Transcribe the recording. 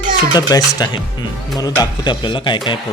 सुद्धा बेस्ट आहे. म्हणून दाखवते आपल्याला काय काय.